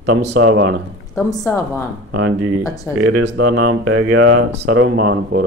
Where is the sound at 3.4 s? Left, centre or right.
Right.